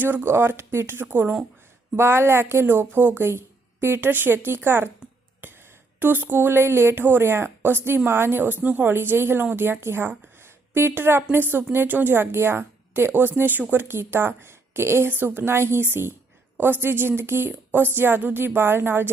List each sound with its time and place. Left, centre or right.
0.0 s a woman's voice: right
6.0 s a woman's voice: right